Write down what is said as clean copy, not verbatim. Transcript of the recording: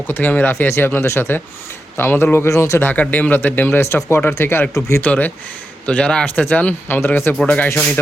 পক্ষ থেকে আমি রাফি আছি আপনাদের সাথে। তো আমাদের লোকেশন হচ্ছে ঢাকার ডেমরাতে, ডেমরা স্টাফ কোয়ার্টার থেকে আর একটু ভিতরে। তো যারা আসতে চান আমাদের কাছে প্রোডাক্ট আইসা নিতে।